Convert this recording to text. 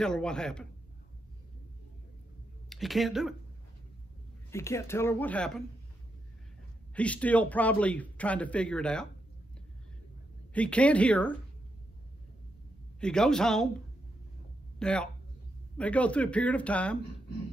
Tell her what happened. He can't do it. He can't tell her what happened. He's still probably trying to figure it out. He can't hear her. He goes home. Now, they go through a period of time.